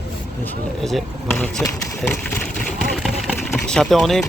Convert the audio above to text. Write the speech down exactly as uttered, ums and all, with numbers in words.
ইনশাল্লাহ এই যে বানাচ্ছে, এই সাথে অনেক।